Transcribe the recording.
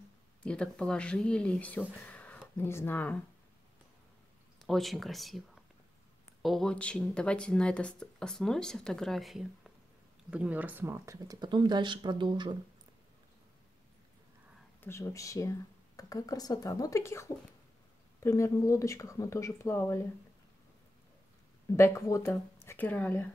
Ее так положили, и все. Не знаю. Очень красиво. Очень. Давайте на это остановимся фотографии. Будем ее рассматривать. И потом дальше продолжим. Это же вообще какая красота. Ну, таких примерно лодочках мы тоже плавали. Backwater в Керале.